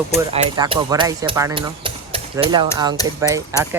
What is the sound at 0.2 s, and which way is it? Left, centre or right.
Speech, centre.